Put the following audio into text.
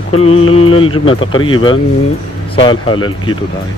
كل الجبنة تقريبا صالحة لل keto diet.